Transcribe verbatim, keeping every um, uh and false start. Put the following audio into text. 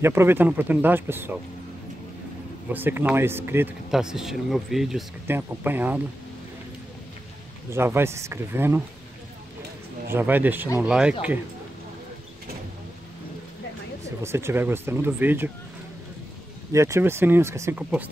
E aproveitando a oportunidade, pessoal, você que não é inscrito, que está assistindo meus vídeos, que tem acompanhado, já vai se inscrevendo, já vai deixando o like, se você estiver gostando do vídeo, e ativa os sininhos, que assim que eu postar